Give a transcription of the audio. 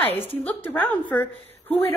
He looked around for who had